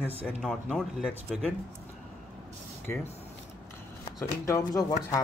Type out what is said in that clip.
And North Node. Let's begin. Okay, so in terms of what's happening.